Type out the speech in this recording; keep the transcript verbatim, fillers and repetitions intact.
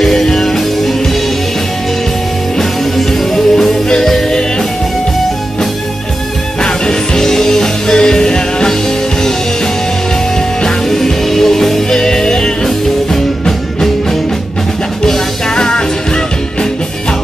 I'm a soul man. I'm a soul man. I'm a soul man. That's what I got.